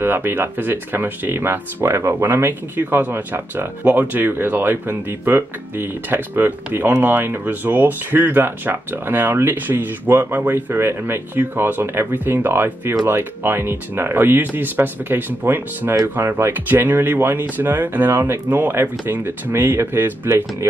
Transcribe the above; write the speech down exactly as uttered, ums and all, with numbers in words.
That be like physics, chemistry, maths, whatever. When I'm making cue cards on a chapter, what I'll do is I'll open the book, the textbook, the online resource to that chapter, and then I'll literally just work my way through it and make cue cards on everything that I feel like I need to know. I'll use these specification points to know kind of like generally what I need to know, and then I'll ignore everything that to me appears blatantly